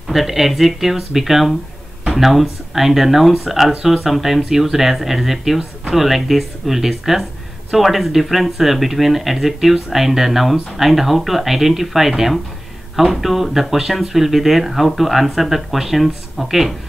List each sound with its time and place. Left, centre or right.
0.1 s speech: centre